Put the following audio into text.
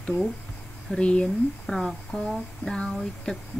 ទូករៀនប្រកបដោយទឹក។